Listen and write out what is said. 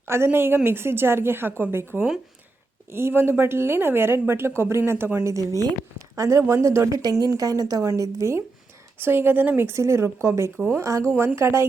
ಅದನ್ನು ಈಗ ಮಿಕ್ಸಿ ಜಾರ್ಗೆ ಹಾಕೋಬೇಕು. ಈ ಒಂದು ಬಟ್ಲಲ್ಲಿ ನಾವು 2 ಬಟ್ಲು ಕೊಬ್ಬರಿನ ತೊಗೊಂಡಿದ್ದೀವಿ, ಅಂದರೆ ಒಂದು ದೊಡ್ಡ ತೆಂಗಿನಕಾಯಿನ ತೊಗೊಂಡಿದ್ವಿ. ಸೊ ಈಗ ಅದನ್ನು ಮಿಕ್ಸಿಲಿ ರುಬ್ಕೋಬೇಕು. ಹಾಗೂ ಒಂದು ಕಡಾಯಿ.